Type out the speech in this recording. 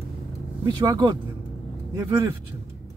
Być łagodnym, niewyrywczym.